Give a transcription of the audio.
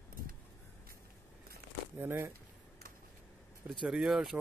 ഞാൻ ഒരു ചെറിയ